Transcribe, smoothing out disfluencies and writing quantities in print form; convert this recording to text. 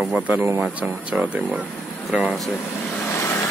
Kabupaten Lumajang, Jawa Timur. Terima kasih.